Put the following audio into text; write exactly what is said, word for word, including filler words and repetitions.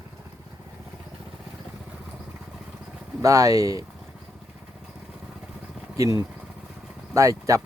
ได้ กิน ได้จับ